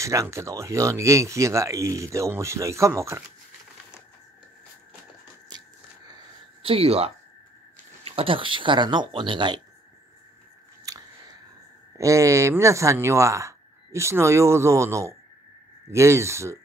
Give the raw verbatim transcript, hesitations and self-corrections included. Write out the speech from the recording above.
知らんけど、非常に元気がいい日で面白いかもわからん。次は、私からのお願い。えー、皆さんには、石野陽三の芸術。